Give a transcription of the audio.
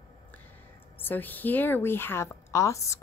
So here we have Oscar.